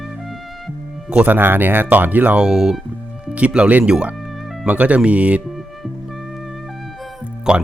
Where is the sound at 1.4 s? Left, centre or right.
Right.